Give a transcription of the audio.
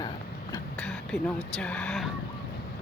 นะคะพี่น้องจ้า